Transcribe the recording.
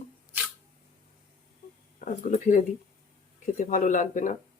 আঁশগুলো ফেলে দিই, খেতে ভালো লাগবে না।